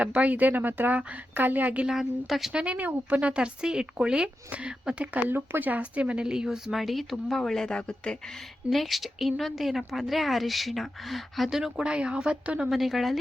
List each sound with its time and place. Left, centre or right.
0.0 s speech: right
1.9 s a woman's voice: centre
2.5 s speech: centre
5.3 s speech: right; by 6.6 s centre
6.7 s a woman's voice: centre
7.6 s speech: left
8.7 s a woman's voice: centre
12.7 s a woman's voice: centre